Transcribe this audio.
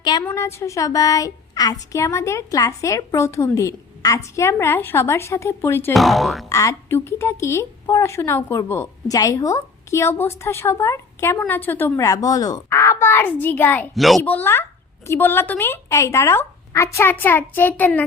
কেমন আছো সবাই? আজকে আমাদের ক্লাসের প্রথম দিন। আজকে আমরা সবার সাথে পরিচয় হব আর টুকিটাকি পড়াশোনাও করব। যাই হোক, কি অবস্থা সবার? কেমন আছো তোমরা বলো? আবার জিগায়। কি বললা? কি বললা তুমি? এই দাঁড়াও। আচ্ছা আচ্ছা, চেতেন না।